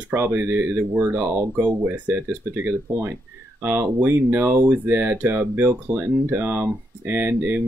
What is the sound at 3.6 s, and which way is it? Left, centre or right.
Speech, right.